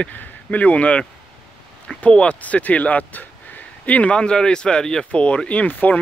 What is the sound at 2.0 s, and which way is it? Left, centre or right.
Speech, left.